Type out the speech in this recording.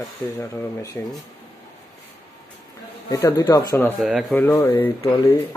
3718 machine. এটা দুইটা option আছে, এক হইলো এই ট্রলি।